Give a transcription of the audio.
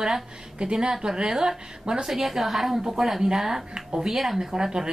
Que tienes a tu alrededor. Bueno sería que bajaras un poco la mirada o vieras mejor a tu alrededor.